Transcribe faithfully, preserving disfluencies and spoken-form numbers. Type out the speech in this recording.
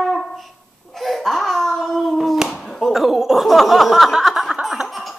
Ow! Oh. Oh.